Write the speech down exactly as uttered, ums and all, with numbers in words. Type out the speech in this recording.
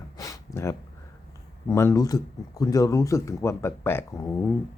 นะครับ มันรู้สึกคุณจะรู้สึกถึงความแปลกๆของ